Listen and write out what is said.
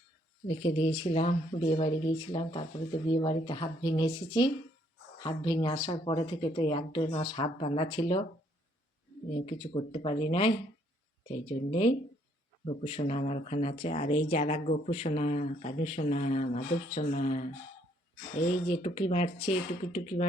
রেখে দিয়েছিলাম, বিয়ে বাড়ি গিয়েছিলাম, তারপরে তো বিয়ে বাড়িতে হাত ভেঙে এসেছি। হাত ভেঙে আসার পরে থেকে তো 1-1.5 মাস হাত বাঁধা ছিল, কিছু করতে পারি নাই, সেই জন্যেই গোপুসোনা আমার ওখানে আছে। আর এই যারা গোপুসোনা, কানুসোনা, মাধব সোনা, এই যে টুকি মারছে, টুকি টুকি।